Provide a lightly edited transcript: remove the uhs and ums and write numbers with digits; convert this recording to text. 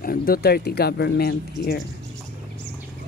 Duterte government here.